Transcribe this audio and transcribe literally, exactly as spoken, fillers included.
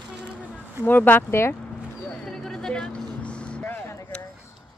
More back there? Can we go to the ducks?